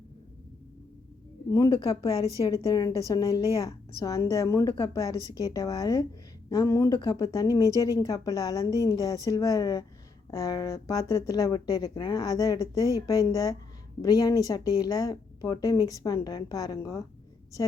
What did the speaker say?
3 cup அரிசி எடுத்தேன்ட்டு சொன்னேன் இல்லையா? ஸோ அந்த 3 கப்பு அரிசி கேட்டவாறு நான் 3 கப்பு தண்ணி மெஜரிங் கப்பில் அளந்து இந்த சில்வர் பாத்திரத்தில் விட்டு இருக்கிறேன். அதை எடுத்து இப்போ இந்த பிரியாணி சட்டியில் போட்டு மிக்ஸ் பண்ணுறேன் பாருங்கோ. சரி.